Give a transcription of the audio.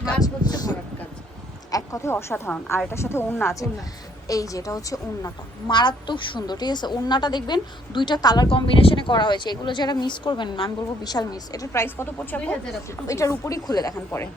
কাজ হচ্ছে ভরাট কাজ। এক কথায় অসাধারণ। আর এটার সাথে ওড়না আছে। ওড়না আছে। এই যে এটা হচ্ছে ওড়নাটা, মারাত্মক সুন্দর, ঠিক আছে? ওড়নাটা দেখবেন দুইটা কালার কম্বিনেশনে করা হয়েছে। এগুলো যারা মিস করবেন, আমি বলবো বিশাল মিস। এটার প্রাইস কত পড়ছে আপু? 2000 আপু, two piece। এটার উপরেই খুলে দেখান পরে।